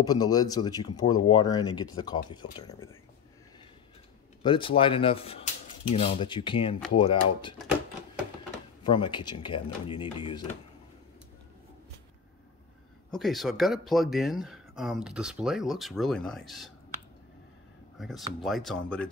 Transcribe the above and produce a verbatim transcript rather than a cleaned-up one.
Open the lid so that you can pour the water in and get to the coffee filter and everything. But it's light enough, you know, that you can pull it out from a kitchen cabinet when you need to use it. Okay, so I've got it plugged in. Um, the display looks really nice. I got some lights on, but it's